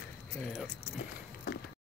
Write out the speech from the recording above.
Yeah.